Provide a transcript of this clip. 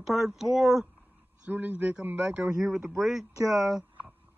Part 4. Soon as they come back out here with the break.